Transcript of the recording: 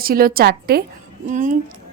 ছিল 4টে।